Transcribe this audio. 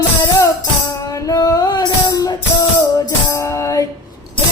મારો કાનો રમતો જાય.